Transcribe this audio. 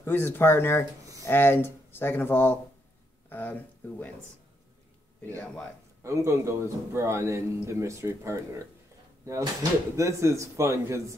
Who's his partner? And second of all, who wins? Who do you got and why? I'm going to go with Braun and the mystery partner. Now, this is fun because